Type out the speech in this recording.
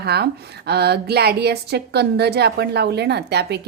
हा ग्लॅडियसचे कंद जे आपण लावले ना त्यापैकी.